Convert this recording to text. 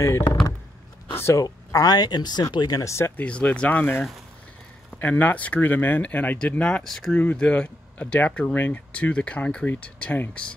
So I am simply going to set these lids on there and not screw them in, and I did not screw the adapter ring to the concrete tanks.